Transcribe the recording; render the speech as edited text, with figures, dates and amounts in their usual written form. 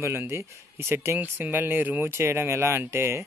ఉంది. ఈ సెట్టింగ్ సింబల్ని రిమూవ్ చేయడం ఎలా అంటే,